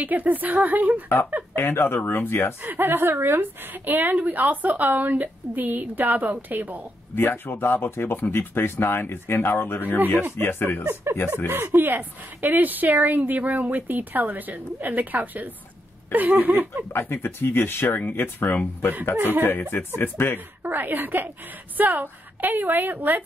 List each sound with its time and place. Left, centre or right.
0.0 s a woman's voice: right
1.5 s speech: left
2.6 s a woman's voice: right
7.2 s speech: left
11.4 s a woman's voice: right
16.9 s speech: left
19.1 s a woman's voice: right
19.4 s speech: left
20.6 s a woman's voice: right